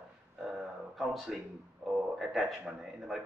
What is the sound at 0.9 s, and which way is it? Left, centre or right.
A man's voice, centre.